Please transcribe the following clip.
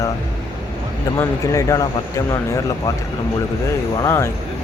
இந்த மாதிரி மிஷினில் இதான் நான் ஃபஸ்ட் டைம் நான் நேரில் பார்த்துருக்குறேன் போல இருக்குது. ஆனால்.